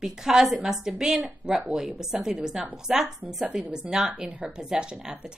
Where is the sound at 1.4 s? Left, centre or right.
Right.